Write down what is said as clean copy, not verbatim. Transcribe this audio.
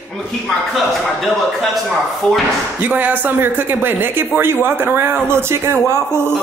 I'm going to keep my cups, my double cups, my forks. You going to have some here cooking butt naked for you, walking around, little chicken and waffles?